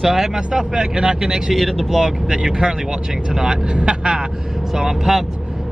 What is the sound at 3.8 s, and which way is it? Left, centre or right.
Speech, right.